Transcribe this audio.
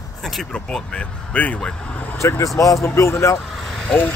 Keep it a buck, man. But anyway, checking this Muslim building out. Old.